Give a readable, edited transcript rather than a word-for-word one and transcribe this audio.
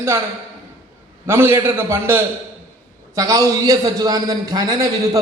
എന്താണ് നമ്മൾ കേട്ടിട്ടുണ്ട് പണ്ട് സഖാവ് ES Achuthanandan ഖനന വിരുദ്ധ.